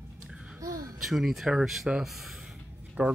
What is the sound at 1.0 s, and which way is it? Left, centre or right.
Speech, centre.